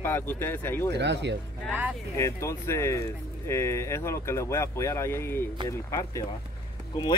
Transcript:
Para que ustedes se ayuden. Gracias. Gracias. Entonces, eso es lo que les voy a apoyar ahí de mi parte, ¿va? Como